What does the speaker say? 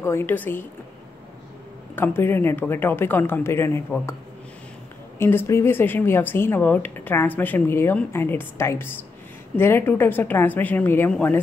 Going to see computer network, a topic on computer network. In this previous session, we have seen about transmission medium and its types. There are two types of transmission medium. One is